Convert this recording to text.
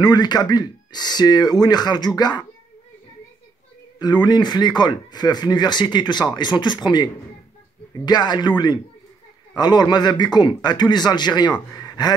Nous les Kabyles, c'est وين يخرجوا كاع الأولين في l'école, في l'université, tout ça, ils sont tous premiers. كاع الأولين. Alors ماذا بكم à tous les Algériens.